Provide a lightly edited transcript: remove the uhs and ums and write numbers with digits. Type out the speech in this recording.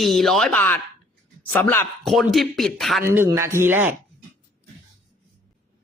400 บาท สำหรับคนที่ปิดทัน1 นาทีแรก